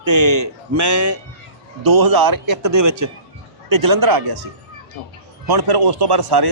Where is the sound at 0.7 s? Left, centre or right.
Right.